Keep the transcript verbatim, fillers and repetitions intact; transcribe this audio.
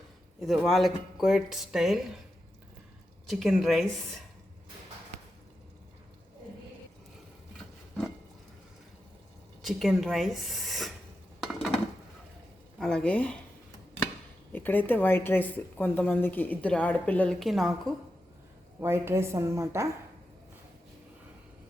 ఇది వాళ్ళకి Kuwait style chicken rice. Chicken rice. అలాగే ఇక్కడైతే వైట్ రైస్, కొంతమందికి, ఇద్దరు ఆడపిల్లలకి నాకు వైట్ రైస్ అన్నమాట.